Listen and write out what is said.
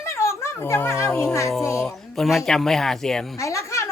มันออกนมมันจะมาเอาอีก500,000 เพิ่นมาจำไว้500,000 ให้ราคา